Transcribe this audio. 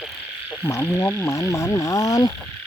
หมานพี่น้อง หมาน หมาน หมาน